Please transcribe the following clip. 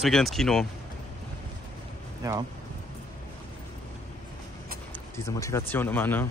Wir gehen ins Kino. Ja. Diese Motivation immer, ne?